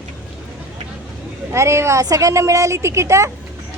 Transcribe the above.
अरे वा, सगळ्यांना मिळाली तिकीट.